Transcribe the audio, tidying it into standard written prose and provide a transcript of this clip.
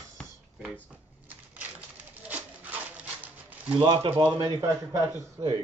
Base. You locked up all the manufactured patches? There you